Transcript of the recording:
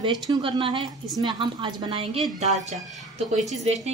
Waste क्यों करना है, इसमें हम आज बनाएंगे दालचा। तो कोई चीज़ वेस्ट नहीं।